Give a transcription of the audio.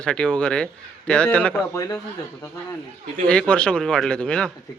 साठी वगैरे त्या त्यांना पहिल्यापासून ठेवतो, तसं काय नाही. एक वर्षापूर्वी वाढले तुम्ही ना? ते.